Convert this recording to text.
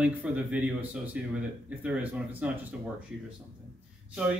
Link for the video associated with it, if there is one, if it's not just a worksheet or something. So you